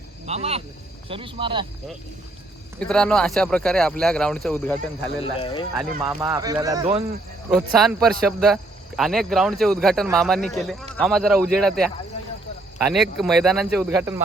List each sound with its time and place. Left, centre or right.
0.3 s speech: centre
2.8 s speech: centre
5.2 s speech: centre
6.0 s speech: centre
7.5 s speech: centre